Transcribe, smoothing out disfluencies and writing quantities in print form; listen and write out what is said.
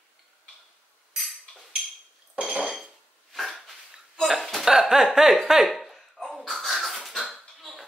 Hey, hey, hey!